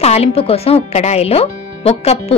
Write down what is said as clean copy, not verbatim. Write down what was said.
తాలింపు కోసం ఒక కడాయిలో 1 కప్పు